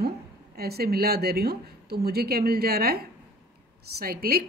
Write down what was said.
ऐसे मिला दे रही हूँ, तो मुझे क्या मिल जा रहा है, साइक्लिक।